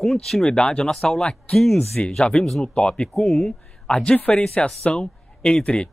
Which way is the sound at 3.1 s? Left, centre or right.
Centre.